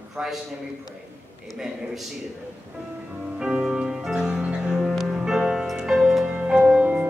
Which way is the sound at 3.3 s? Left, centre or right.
Centre.